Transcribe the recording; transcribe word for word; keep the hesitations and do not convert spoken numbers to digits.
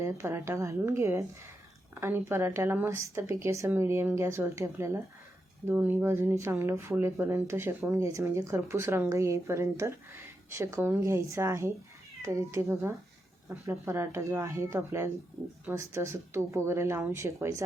पराठा घालून घेऊयात आणि पराठ्याला मस्तपैकी असं मीडियम गॅसवरती आपल्याला दोन्ही बाजूनी चांगलं फुलेपर्यंत शेकवून घ्यायचं, म्हणजे खरपूस रंग येईपर्यंत शेकवून घ्यायचा आहे. तर इथे बघा, आपला पराठा जो आहे तो आपल्या मस्त असं तूप वगैरे लावून शेकवायचा.